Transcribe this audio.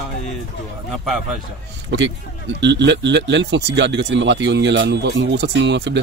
Do a, nan pavaj la. Ok, lè n fè yon ti gade kantite materyo nou gen la, nou santi nou an feblès.